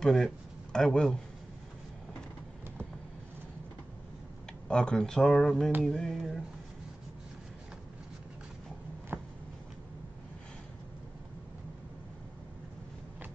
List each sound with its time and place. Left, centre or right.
0.0 s speech: centre
4.6 s speech: centre
9.1 s a sound: right